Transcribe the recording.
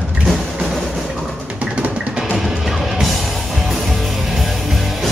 (no speech)